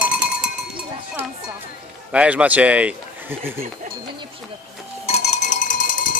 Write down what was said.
Szansa, Dajesz, Maciej. Żeby nie przegapić.